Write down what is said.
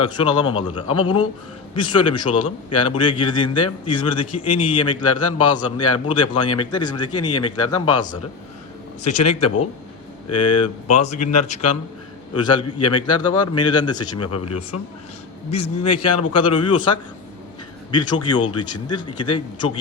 Aksiyon alamamaları. Ama bunu biz söylemiş olalım. Yani buraya girdiğinde İzmir'deki en iyi yemeklerden bazılarını, yani burada yapılan yemekler İzmir'deki en iyi yemeklerden bazıları. Seçenek de bol. Bazı günler çıkan özel yemekler de var. Menüden de seçim yapabiliyorsun. Biz bir mekanı bu kadar övüyorsak bir çok iyi olduğu içindir. İki de çok iyi.